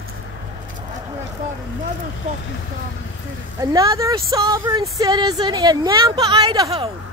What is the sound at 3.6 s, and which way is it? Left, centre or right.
Speech, centre.